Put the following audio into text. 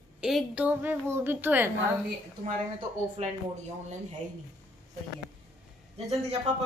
एक दो में वो भी तो है ना। तुम्हारे में तो ऑफलाइन मोड ही है, ऑनलाइन है ही नहीं। सही है, जा जल्दी जा पापा।